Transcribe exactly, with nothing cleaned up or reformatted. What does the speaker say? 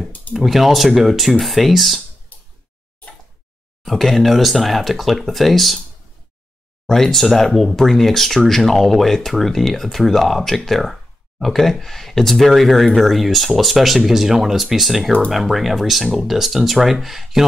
We can also go to face. Okay, and notice then I have to click the face, right? So that will bring the extrusion all the way through the, through the object there. Okay, it's very, very, very useful, especially because you don't want to be sitting here remembering every single distance, right? You can